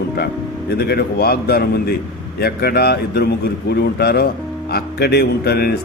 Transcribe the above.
ఉంటాడు. ఎందుకంటే ఒక వాగ్దానం ఉంది, ఎక్కడ ఇద్దరు ముగ్గురు కూడి ఉంటారో అక్కడే ఉంటానని.